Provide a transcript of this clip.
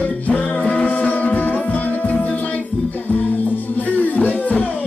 Show you the finer things in life. You can have what you like.